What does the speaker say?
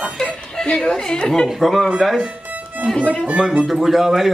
ඔව් ඔක්කොම හොඳයි. ඔක්කොම බුද්ධ පූජාවයි.